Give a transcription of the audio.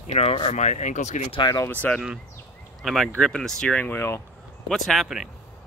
Are my ankles getting tight all of a sudden? Am I gripping the steering wheel? What's happening?